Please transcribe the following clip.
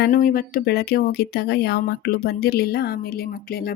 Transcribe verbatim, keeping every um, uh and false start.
ನಾನು ಇವತ್ತು ಬೆಳಗ್ಗೆ ಹೋಗಿದ್ದಾಗ ಯಾವ ಮಕ್ಕಳು ಬಂದಿರಲಿಲ್ಲ. ಆಮೇಲೆ ಮಕ್ಕಳೆಲ್ಲ.